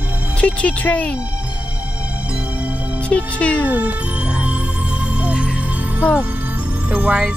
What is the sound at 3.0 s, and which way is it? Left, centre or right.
Speech, left.